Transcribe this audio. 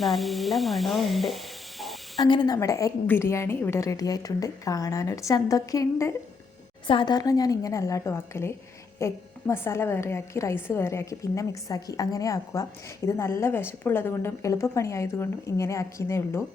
നല്ല മണമുണ്ട്. അങ്ങനെ നമ്മുടെ എഗ് ബിരിയാണി ഇവിടെ റെഡി ആയിട്ടുണ്ട്. കാണാനൊരു ചന്തൊക്കെ ഉണ്ട്. സാധാരണ ഞാൻ ഇങ്ങനെ അല്ല കേട്ടോ ആക്കൽ. എഗ് മസാല വേറെയാക്കി, റൈസ് വേറെയാക്കി, പിന്നെ മിക്സാക്കി അങ്ങനെ ആക്കുക. ഇത് നല്ല വിശപ്പുള്ളത് കൊണ്ടും എളുപ്പപ്പണിയായതുകൊണ്ടും ഇങ്ങനെ ആക്കിയെന്നേ ഉള്ളൂ.